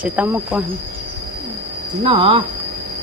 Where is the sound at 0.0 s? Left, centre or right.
Centre.